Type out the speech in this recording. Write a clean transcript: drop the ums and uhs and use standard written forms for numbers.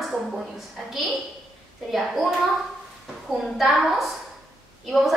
Con puños. Aquí sería 1, juntamos y vamos a